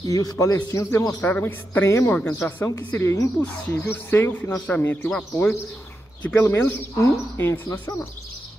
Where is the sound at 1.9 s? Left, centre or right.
Left.